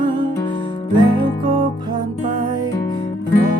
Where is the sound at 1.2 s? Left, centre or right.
Centre.